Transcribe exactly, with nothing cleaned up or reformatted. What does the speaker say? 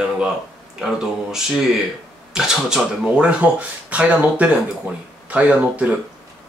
なのがあると思うし、ちょっとちょっと待って、もう俺の対談載ってるやんけ、ここに。対談載ってる。